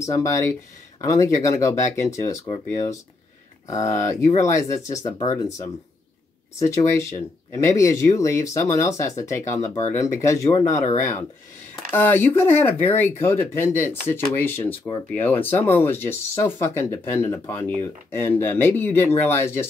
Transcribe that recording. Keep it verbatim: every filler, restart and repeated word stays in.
Somebody. I don't think you're gonna go back into it, Scorpios. Uh, you realize that's just a burdensome situation. And maybe as you leave, someone else has to take on the burden because you're not around. Uh, you could have had a very codependent situation, Scorpio, and someone was just so fucking dependent upon you. And uh, maybe you didn't realize just